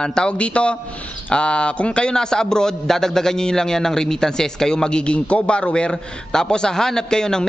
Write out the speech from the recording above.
Tawag dito, kung kayo nasa abroad, dadagdagan niyo lang yan ng remittances. Kayo magiging co-borrower, tapos hahanap kayo ng